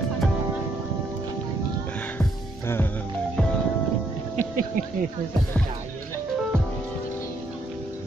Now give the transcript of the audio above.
Oh my God.